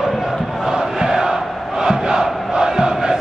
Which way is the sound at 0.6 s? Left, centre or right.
Right.